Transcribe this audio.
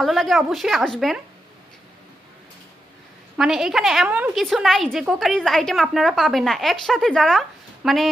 ভালো লাগে অবশ্যই আসবেন। মানে এখানে এমন কিছু নাই যে কোকারিজ আইটেম আপনারা পাবেন না। একসাথে যারা মানে